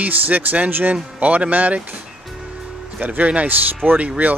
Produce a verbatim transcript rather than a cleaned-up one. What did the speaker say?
V six engine, automatic. It's got a very nice sporty rear,